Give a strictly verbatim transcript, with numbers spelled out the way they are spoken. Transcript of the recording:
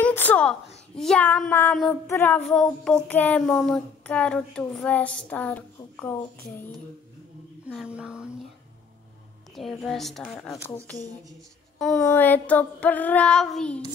Co? Já mám pravou Pokémon kartu V-Star, koukej. Normálně. Je V-Star a koukej. Ono je to pravý.